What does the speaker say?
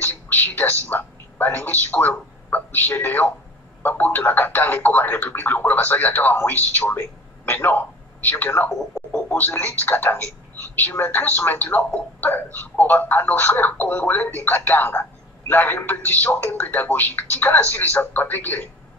Chute ya nsima, balingi sikoyo Gédéon babotola Katanga ekoma république lokola basalaki na ntango ya Moïse Tshombe. Mais non, je maintenant aux élites katangais. Je m'adresse maintenant au peuple, à nos frères congolais de Katanga. La répétition est pédagogique. Tikala silisa, Papi.